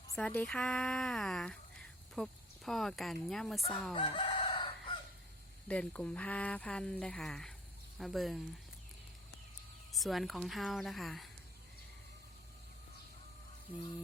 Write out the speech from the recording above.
สวัสดีค่ะ พบพ้อกันยามมื้อเช้า เดือนกุมภาพันธ์เด้อค่ะ มาเบิงสวนของเฮานะคะ นี